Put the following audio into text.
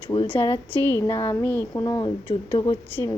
চুল ছাড়াচ্ছি না আমি কোনো যুদ্ধ করছি।